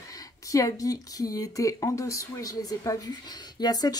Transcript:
Kiabi qui étaient en dessous et je les ai pas vus. Il y a cette